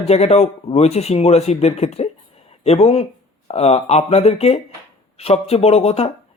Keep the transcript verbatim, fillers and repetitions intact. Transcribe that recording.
জায়গাটাও রয়েছে সিংহ রাশিদের ক্ষেত্রে। এবং আপনাদেরকে সবচেয়ে বড় কথা।